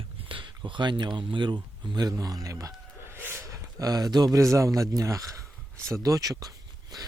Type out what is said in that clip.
Кохання вам, миру, мирного неба. Дообрізав на днях садочок.